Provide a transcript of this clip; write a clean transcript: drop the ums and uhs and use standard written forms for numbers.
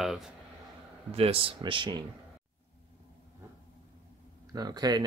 Of this machine. Okay,